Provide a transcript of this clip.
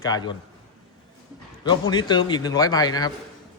กายน แล้วพรุ่งนี้เติมอีก100ใบนะครับ